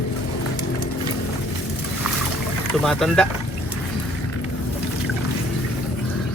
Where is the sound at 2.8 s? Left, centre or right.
Centre.